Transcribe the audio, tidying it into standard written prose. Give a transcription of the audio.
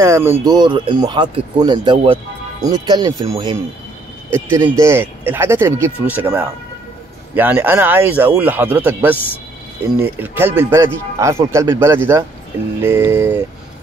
من دور المحقق كونان دوت ونتكلم في المهم، الترندات، الحاجات اللي بتجيب فلوس يا جماعة. يعني أنا عايز أقول لحضرتك بس ان الكلب البلدي، عارفوا الكلب البلدي ده اللي